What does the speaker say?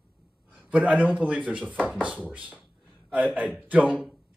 But I don't believe there's a fucking source. I don't.